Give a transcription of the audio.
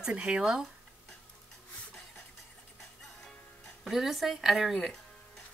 In Halo? What did it say? I didn't read it.